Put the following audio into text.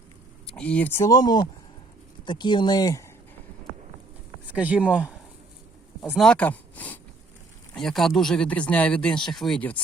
І в цілому такі в неї, скажімо, ознака, яка дуже відрізняє від інших видів.